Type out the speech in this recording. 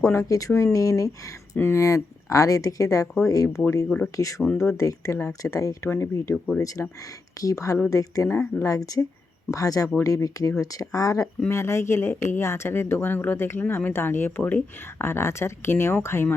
কোনো কিছুই নিইনি। আর এদিকে দেখো এই বড়িগুলো কি সুন্দর দেখতে লাগছে, তাই একটুখানি ভিডিও করেছিলাম। কি ভালো দেখতে না লাগছে, ভাজা বড়ি বিক্রি হচ্ছে। আর মেলায় গেলে এই আচারের দোকানগুলো দেখলে না আমি দাঁড়িয়ে পড়ি আর আচার কিনেও খাই।